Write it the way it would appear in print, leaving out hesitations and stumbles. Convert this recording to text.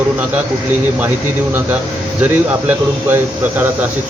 करू नका, कुठलीही माहिती देऊ नका. जरी आपल्याकडून काही प्रकारात अशी